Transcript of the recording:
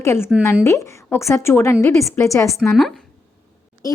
వెళ్తుందండి. ఒకసారి చూడండి, డిస్ప్లే చేస్తున్నాను. ఈ